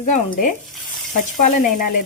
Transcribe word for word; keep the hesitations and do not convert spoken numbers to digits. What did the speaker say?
ఉండే పచ్చిపాలనైనా లేదా.